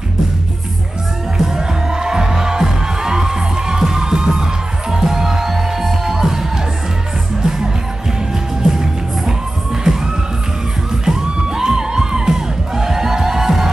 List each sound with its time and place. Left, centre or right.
1.4 s music: centre
11.1 s music: centre